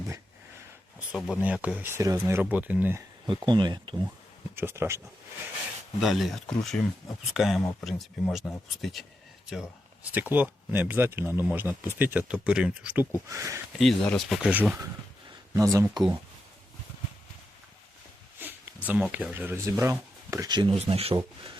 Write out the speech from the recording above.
Особо ніякої серйозної роботи не виконує, тому нічого страшного. Далі відкручуємо, опускаємо, в принципі, можна опустити цього стекло, не обов'язково, але можна відпустити, оттопирюємо цю штуку. І зараз покажу на замку. Замок я вже розібрав, причину знайшов.